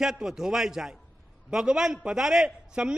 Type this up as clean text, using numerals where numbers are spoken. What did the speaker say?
મિથ્યાત્વ ધોવાઈ જાય. ભગવાન પધારે. સમ્યક.